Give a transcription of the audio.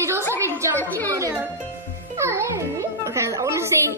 He's also been jumping on him. Oh, there he is. Okay, I want to see.